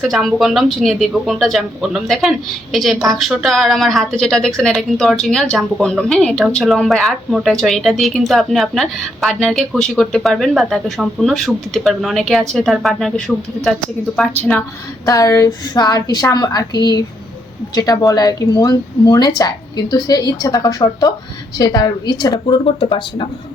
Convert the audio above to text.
জাম্বু কন্ডম চিনিয়ে দিব কোনটা জাম্বু কন্ডম। দেখেন এই যে বাক্সটা আর আমার হাতে যেটা দেখছেন এটা কিন্তু অরিজিনাল জাম্বু কন্ডম। হ্যাঁ, এটা হচ্ছে লম্বায় 8, মোটায় 6। এটা দিয়ে কিন্তু আপনি আপনার পার্টনারকে খুশি করতে পারবেন বা তাকে সম্পূর্ণ সুখ দিতে পারবেন। অনেকে আছে তার পার্টনারকে সুখ দিতে চাচ্ছে কিন্তু পারছে না, তার আর কি যেটা বলে আর কি মনে চায় কিন্তু সে ইচ্ছা থাকা সত্ত্বেও সে তার ইচ্ছাটা পূরণ করতে পারছে না।